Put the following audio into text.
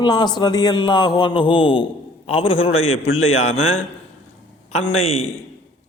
ரலியல்லாஹு அன்ஹு அவர்களுடைய பிள்ளையான அன்னை.